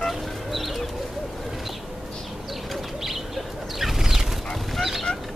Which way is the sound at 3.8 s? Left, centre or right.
Centre.